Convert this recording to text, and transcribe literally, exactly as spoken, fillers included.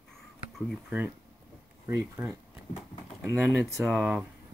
Preprint, reprint. And then it's uh.